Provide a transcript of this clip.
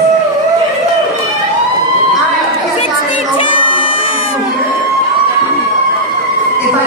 All right, 62! If I